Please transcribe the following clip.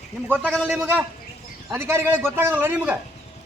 ನಿಮ್ಗೆ ಗೊತ್ತಾಗಲ್ಲ? ನಿಮ್ಗೆ ಅಧಿಕಾರಿಗಳಿಗೆ ಗೊತ್ತಾಗಲ್ಲ ನಿಮ್ಗೆ?